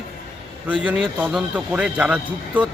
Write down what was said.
প্রয়োজনীয় তদন্ত করে যারা যুক্ত।